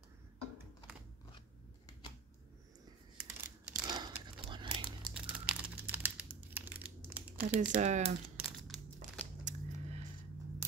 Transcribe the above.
I got the One Ring. That is.